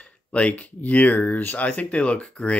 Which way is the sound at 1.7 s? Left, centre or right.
Left.